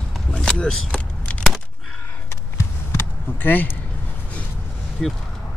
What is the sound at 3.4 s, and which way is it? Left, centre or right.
Speech, left.